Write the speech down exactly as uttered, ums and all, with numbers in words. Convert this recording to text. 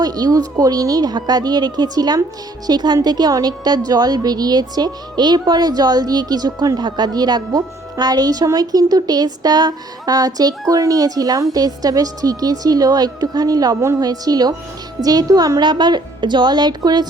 Use করিনি, ঢাকা দিয়ে রেখেছিলাম, সেখান থেকে অনেকটা জল বেরিয়েছে। এরপরে জল দিয়ে কিছুক্ষণ ঢাকা দিয়ে রাখবো। আর এই সময় কিন্তু টেস্টটা চেক করে নিয়েছিলাম, টেস্টটা বেশ ঠিকই ছিল, একটুখানি লবণ হয়েছিল। যেহেতু আমরা আবার জল অ্যাড করে।